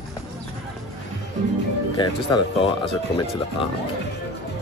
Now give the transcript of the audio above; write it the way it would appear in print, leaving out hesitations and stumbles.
Okay, I've just had a thought as I've come into the park.